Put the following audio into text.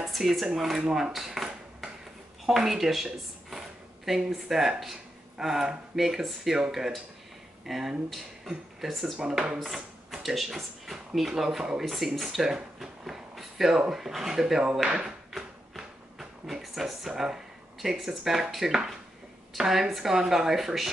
Season when we want homey dishes, things that make us feel good, and this is one of those dishes. Meatloaf always seems to fill the bill there. Takes us back to times gone by for sure.